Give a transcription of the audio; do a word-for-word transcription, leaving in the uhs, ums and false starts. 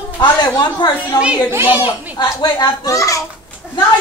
I let one person on here do one more. Uh, wait, after. No.